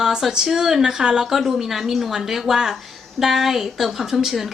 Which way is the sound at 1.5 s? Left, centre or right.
Centre.